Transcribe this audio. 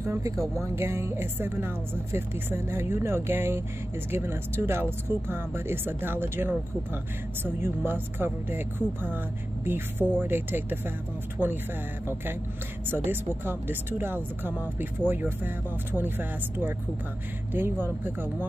You're going to pick up one Gain at $7.50. Now, you know Gain is giving us $2 coupon, but it's a Dollar General coupon. So you must cover that coupon before they take the 5 off 25, okay? So this $2 will come off before your 5 off 25 store coupon. Then you're going to pick up one.